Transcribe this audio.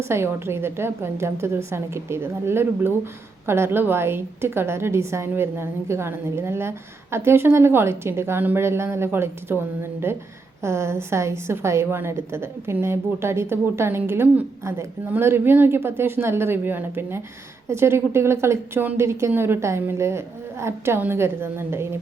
ദിവസമായി ഓർഡർ ചെയ്തിട്ട്, അപ്പോൾ അഞ്ചാമത്തെ ദിവസമാണ് കിട്ടിയത്. നല്ലൊരു ബ്ലൂ കളറിൽ white colour design വരുന്നതാണ്. നിങ്ങൾക്ക് കാണുന്നില്ലേ? നല്ല അത്യാവശ്യം നല്ല ക്വാളിറ്റി ഉണ്ട്. കാണുമ്പോഴെല്ലാം നല്ല ക്വാളിറ്റി തോന്നുന്നുണ്ട്. സൈസ് 5 ആണ് എടുത്തത്. പിന്നെ ബൂട്ട്, അടിയത്തെ ബൂട്ടാണെങ്കിലും അതെ, നമ്മൾ റിവ്യൂ നോക്കിയപ്പോൾ അത്യാവശ്യം നല്ല റിവ്യൂ ആണ്. പിന്നെ ചെറിയ കുട്ടികൾ കളിച്ചുകൊണ്ടിരിക്കുന്ന ഒരു ടൈമിൽ ആപ്റ്റാവുമെന്ന് കരുതുന്നുണ്ട്. ഇനി.